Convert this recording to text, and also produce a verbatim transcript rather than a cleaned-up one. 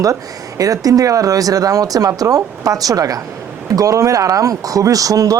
এটা তিনটে কালার রয়েছে, এটার দাম হচ্ছে মাত্র পাঁচশো টাকা। গরমের আরাম, খুবই সুন্দর।